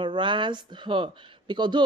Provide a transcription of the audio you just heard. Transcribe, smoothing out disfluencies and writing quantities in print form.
Harassed her because though.